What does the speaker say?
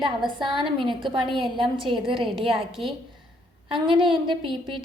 അവസാന മിനുക്ക് പണിയെല്ലാം ചെയ്ത് റെഡിയാക്കി. അങ്ങനെ എന്റെ PPT.